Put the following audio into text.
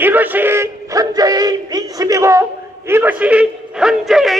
이것이 현재의 민심이고 이것이 현재의